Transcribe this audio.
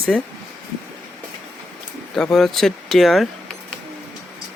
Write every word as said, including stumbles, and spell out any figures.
তারপর হচ্ছে টিয়ার।